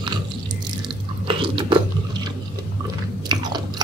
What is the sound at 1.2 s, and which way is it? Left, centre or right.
Chewing, centre.